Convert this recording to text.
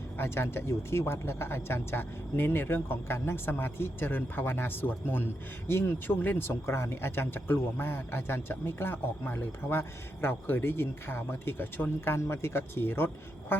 อาจารย์จะอยู่ที่วัดแล้วก็อาจารย์จะเน้นในเรื่องของการนั่งสมาธิเจริญภาวนาสวดมนต์ยิ่งช่วงเล่นสงกรานต์นี่อาจารย์จะกลัวมาก อาจารย์จะไม่กล้าออกมาเลย เพราะว่าเราเคยได้ยินข่าวบางทีก็ชนกันบางทีก็ขี่รถคว่